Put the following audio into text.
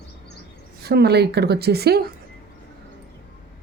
So మళ్ళీ ఇక్కడికి వచ్చేసి.